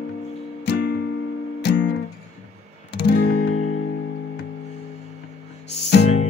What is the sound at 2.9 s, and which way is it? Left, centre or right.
Guitar, left.